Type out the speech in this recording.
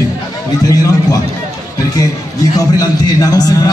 Devi tenerlo qua, perché gli copri l'antenna, non sei.